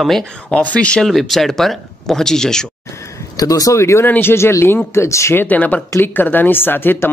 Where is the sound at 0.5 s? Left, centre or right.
Left.